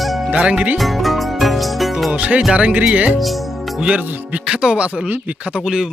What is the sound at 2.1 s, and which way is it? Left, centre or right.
Speech, right.